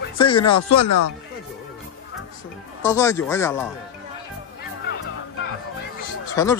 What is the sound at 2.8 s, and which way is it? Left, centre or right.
Speech, centre.